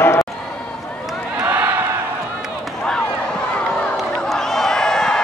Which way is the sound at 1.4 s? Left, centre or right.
Right.